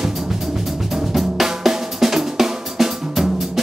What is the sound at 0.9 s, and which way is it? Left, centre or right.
Drum, centre.